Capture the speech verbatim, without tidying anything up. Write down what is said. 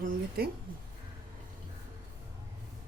करून घेते.